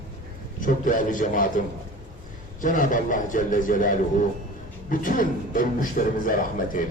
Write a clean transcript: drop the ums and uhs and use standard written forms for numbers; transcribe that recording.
Çok değerli cemaatim, Cenab-ı Allah Celle Celaluhu bütün ölmüşlerimize rahmet eylesin.